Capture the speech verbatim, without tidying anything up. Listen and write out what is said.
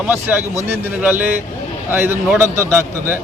ಸಮಸ್ಯೆ ಆಗಿ ಮುಂದಿನ ದಿನಗಳಲ್ಲಿ ಇದನ್ನು ನೋಡೋಂಥದ್ದಾಗ್ತದೆ.